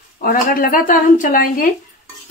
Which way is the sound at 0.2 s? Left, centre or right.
Left.